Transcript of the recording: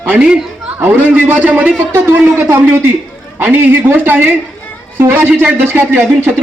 आणि औरंगजेबाच्या मध्ये फक्त दोन लोक थांबली होती. आणि ही गोष्ट आहे 1600च्या दशकातली. अजून छत्र.